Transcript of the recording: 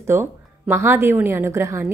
తో మహాదేవుని అనుగ్రహాన్ని.